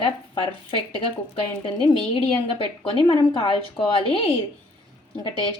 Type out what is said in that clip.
పర్ఫెక్ట్గా కుక్ అయి ఉంటుంది. మీడియంగా పెట్టుకొని మనం కాల్చుకోవాలి. ఇంకా టేస్ట్.